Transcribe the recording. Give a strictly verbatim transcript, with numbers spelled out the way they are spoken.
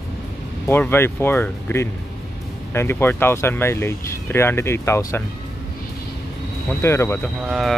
four by four green. ninety-four thousand mileage, three hundred eight thousand. Montero ba to? Uh,